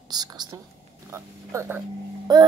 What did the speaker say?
Disgusting.